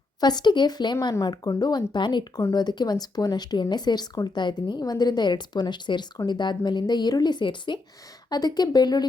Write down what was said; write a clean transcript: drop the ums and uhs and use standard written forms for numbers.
ಫಸ್ಟಿಗೆ flame on ಮಾಡಿಕೊಂಡು ಒಂದು ಪ್ಯಾನ್ ಇಟ್ಕೊಂಡು ಅದಕ್ಕೆ ಒಂದು ಸ್ಪೂನಷ್ಟು ಎಣ್ಣೆ ಸೇರಿಸ್ಕೊಳ್ತಾ ಇದ್ದೀನಿ. 1ರಿಂದ 2 ಸ್ಪೂನಷ್ಟು ಸೇರಿಸ್ಕೊಂಡಿದ್ದಾದ್ಮೇಲಿಂದ ಈರುಳ್ಳಿ ಸೇರಿಸಿ ಅದಕ್ಕೆ ಬೆಳ್ಳುಳ್ಳಿ.